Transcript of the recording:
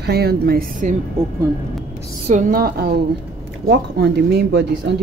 Ironed my seam open. So now I'll work on the main bodice. On the